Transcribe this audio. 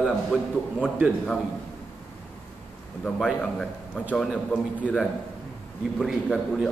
Dalam bentuk moden hari ini. Tuan bayangkan macam mana pemikiran diberikan oleh.